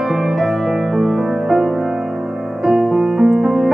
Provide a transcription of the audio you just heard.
(no speech)